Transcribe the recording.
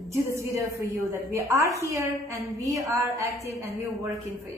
Do this video for you that we are here and we are active and we are working for you.